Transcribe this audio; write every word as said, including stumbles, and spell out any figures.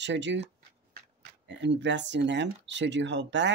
Should you invest in them? Should you hold back?